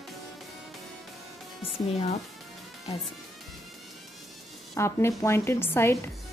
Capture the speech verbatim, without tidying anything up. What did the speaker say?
इसमें आप ऐसे आपने पॉइंटेड साइड।